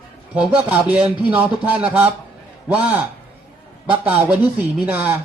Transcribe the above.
ผมก็กราบเรียนพี่น้องทุกท่านนะครับ ว่า ประกาศวันที่ 4 มีนา